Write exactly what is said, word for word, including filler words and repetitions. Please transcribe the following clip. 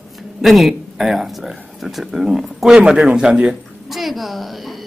那你，哎呀，这这这，嗯，贵吗？这种相机？这个。